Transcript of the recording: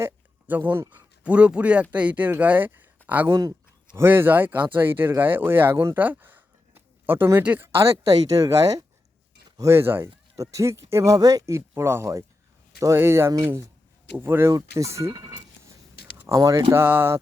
যখন পুরোপুরি একটা ইটের গায়ে আগুন হয়ে যায়, কাঁচা ইটের গায়ে, ওই আগুনটা অটোমেটিক আরেকটা ইটের গায়ে হয়ে যায়। তো ঠিক এভাবে ইট পোড়া হয়। তো এই আমি উপরে উঠতেছি, আমার এটা।